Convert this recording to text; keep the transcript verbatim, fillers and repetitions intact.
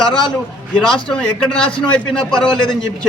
తరాలు ఈ రాష్ట్రం ఎక్కడ నాశనం అయిపోయినా పర్వాలేదని చెప్పి.